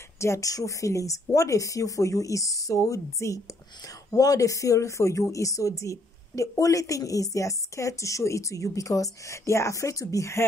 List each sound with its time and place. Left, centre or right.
0.2 s a woman's voice: left